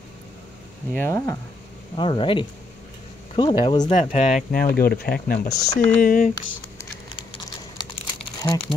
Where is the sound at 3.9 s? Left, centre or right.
Left.